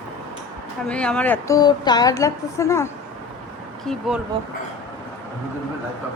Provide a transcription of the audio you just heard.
আমার এত টায়ার্ড লাগতেছে না, কি বলবো।